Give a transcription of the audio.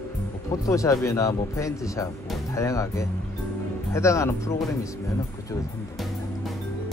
뭐 포토샵이나 뭐 페인트샵, 뭐 다양하게 해당하는 프로그램이 있으면 그쪽에서 하면 됩니다.